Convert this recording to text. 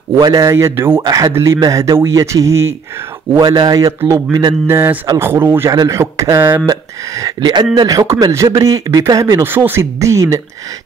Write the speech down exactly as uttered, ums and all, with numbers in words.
ولا يدعو أحد لمهدويته، ولا يطلب من الناس الخروج على الحكام، لأن الحكم الجبري بفهم نصوص الدين.